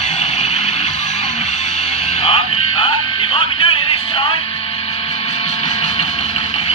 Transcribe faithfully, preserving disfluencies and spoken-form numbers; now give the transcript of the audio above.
Ah, ah, he might be doing it this time.